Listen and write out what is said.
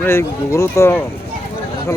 এই গরু তো।